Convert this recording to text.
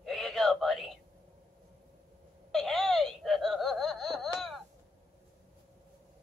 Here you go, buddy. Hey, hey!